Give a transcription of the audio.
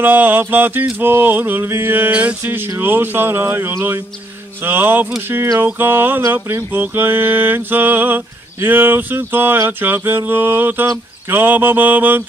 A aflat izvorul vieții și ușa raiului, să aflu și eu calea prin pocăință. Eu sunt oaia cea pierdută, cheamă-mă.